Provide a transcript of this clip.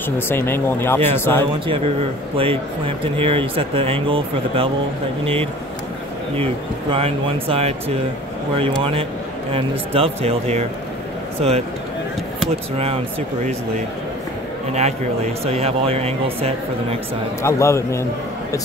The same angle on the opposite side. So once you have your blade clamped in here, you set the angle for the bevel that you need. You grind one side to where you want it, and it's dovetailed here, so it flips around super easily and accurately, so you have all your angles set for the next side. I love it, man. It's